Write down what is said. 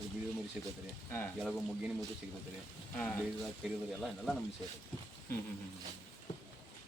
ಬಿಳಿ ಮರಿ ಸಿಗ್ತೈತೆ ರೀ. ಎಳಗು ಮುಗ್ಗಿನ ಮರಿ ಸಿಗ್ತೈತೆ ರೀ. ಬಿಳಿದ ಕರಿದ್ರ ಎಲ್ಲ ಎಲ್ಲ ನಮ್ಗೆ ಸಿಗ್ತೈತೆ. ಹ್ಞೂ ಹ್ಞೂ ಹ್ಞೂ.